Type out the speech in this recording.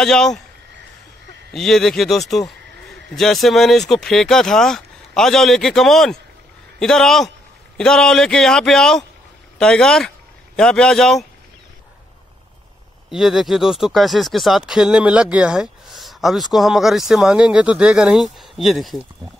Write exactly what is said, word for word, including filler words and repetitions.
आ जाओ। ये देखिए दोस्तों, जैसे मैंने इसको फेंका था, आ जाओ लेके, कमॉन, इधर आओ, इधर आओ लेके, यहाँ पे आओ टाइगर, यहाँ पे आ जाओ। ये देखिए दोस्तों कैसे इसके साथ खेलने में लग गया है। अब इसको हम अगर इससे मांगेंगे तो देगा नहीं। ये देखिए।